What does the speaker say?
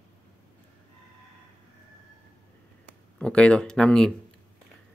Ok rồi, 5.000.